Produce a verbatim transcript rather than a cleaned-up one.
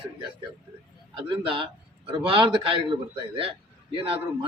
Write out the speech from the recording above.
ಜಾಸ್ತಿ ಆಗ್ತಿದೆ. ಅದರಿಂದ ಬರಬಾರ್ದ ಕಾಯಿಲೆಗಳು ಬರ್ತಾ ಇದೆ. ಏನಾದರೂ.